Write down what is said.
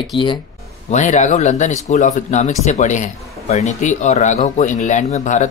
की है। वहीं Raghav London School of Economics से पढ़े हैं। परिणीति और राघव को इंग्लैंड में भारत।